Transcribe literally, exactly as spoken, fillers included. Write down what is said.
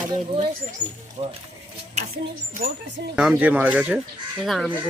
নাম যে মারা গেছে? রাম।